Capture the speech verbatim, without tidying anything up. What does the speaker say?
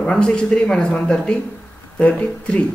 One sixty three minus one thirty, thirty three.